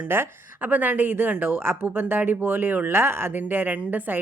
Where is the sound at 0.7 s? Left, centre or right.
Right.